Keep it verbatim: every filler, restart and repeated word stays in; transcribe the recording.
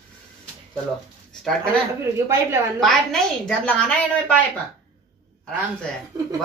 चलो स्टार्ट करें। अभी रुकिए, पाइप लगाना। पाइप नहीं, जब लगाना है इनमें पाइप, आराम से।